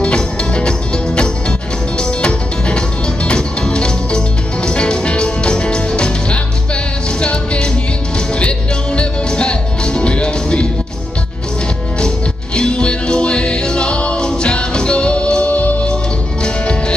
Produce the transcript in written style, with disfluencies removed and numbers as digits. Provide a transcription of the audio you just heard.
Time can pass, time can heal, but it don't ever pass the way I feel. You went away a long time ago.